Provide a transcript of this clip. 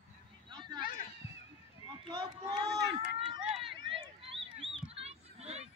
Up one.